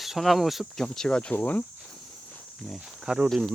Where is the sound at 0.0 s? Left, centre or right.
Centre.